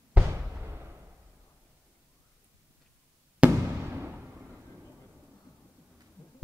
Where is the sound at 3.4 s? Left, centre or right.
Centre.